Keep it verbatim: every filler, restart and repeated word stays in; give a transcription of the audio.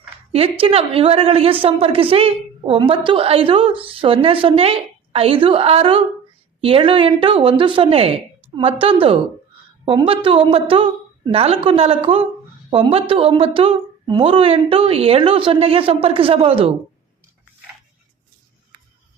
ಹೆಚ್ಚಿನ ವಿವರಗಳಿಗೆ ಸಂಪರ್ಕಿಸಿ ಒಂಬತ್ತು ಐದು ಸೊನ್ನೆ ಸೊನ್ನೆ ಐದು ಆರು ಏಳು ಎಂಟು ಒಂದು ಸೊನ್ನೆ. ಮತ್ತೊಂದು ಒಂಬತ್ತು ಒಂಬತ್ತು ನಾಲ್ಕು ನಾಲ್ಕು ಒಂಬತ್ತು ಒಂಬತ್ತು ಮೂರು ಎಂಟು ಏಳು ಸೊನ್ನೆಗೆ ಸಂಪರ್ಕಿಸಬಹುದು.